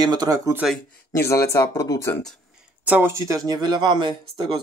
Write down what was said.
Trochę krócej niż zaleca producent. Całości też nie wylewamy, z tego